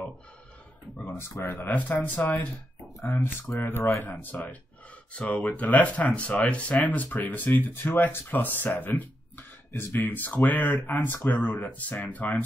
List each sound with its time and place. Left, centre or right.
1.4 s speech: left
3.0 s speech: left